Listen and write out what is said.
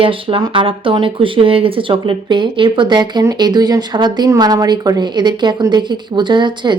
আসলাম। আরাব তো অনেক খুশি হয়ে গেছে চকলেট পেয়ে। এরপর দেখেন এই দুইজন সারাদিন মারামারি করে, এদেরকে এখন দেখে কি বোঝা যাচ্ছে?